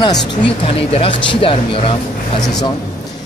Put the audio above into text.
از توی تنه درخت چی در میارم عزیزان؟